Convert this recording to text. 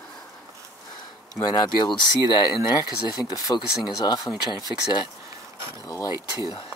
You might not be able to see that in there because I think the focusing is off. Let me try and fix that. The light too.